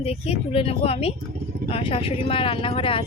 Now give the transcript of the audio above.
দেখিয়ে তুলে নেব আমি। শাশুড়ি মা রান্নাঘরে আছে।